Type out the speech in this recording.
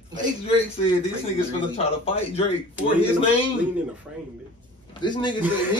Fake Drake said this nigga's gonna try to fight Drake for his name. Lean in the frame, bitch. This nigga said.